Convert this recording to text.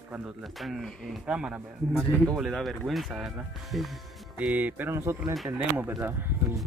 Cuando la están en cámara, ¿verdad? Más que todo le da vergüenza, ¿verdad? Sí. Pero nosotros lo entendemos, ¿verdad?